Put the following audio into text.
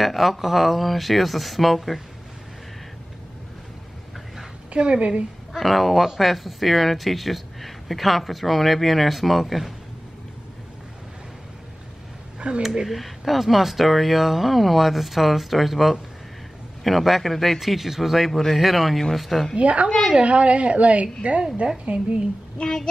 Alcohol. She was a smoker. Come here, baby. And I would walk past and see her in the teachers, the conference room, and they'd be in there smoking. Come here, baby. That was my story, y'all. I don't know why I just told the stories about, you know, back in the day, teachers was able to hit on you and stuff. Yeah, I wonder how that, like, that can't be.